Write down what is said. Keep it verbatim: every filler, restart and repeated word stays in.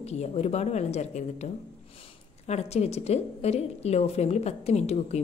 ചെയ്യുക. ഒരുപാട് വെള്ളം ചേർക്കരുത് കേട്ടോ. അടച്ച് വെച്ചിട്ട് ഒരു ലോ ഫ്ലെയിമിൽ പത്ത് മിനിറ്റ് കുക്ക് ചെയ്യും.